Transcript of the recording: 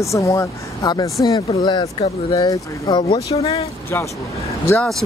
Someone I've been seeing for the last couple of days. What's your name? Joshua. Joshua.